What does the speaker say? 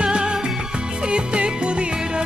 Si te pudiera.